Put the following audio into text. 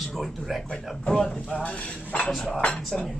Going to record abroad, di ba? Tapos minsan may